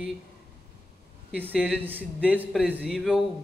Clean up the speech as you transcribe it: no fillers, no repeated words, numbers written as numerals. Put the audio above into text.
E seja de desprezível.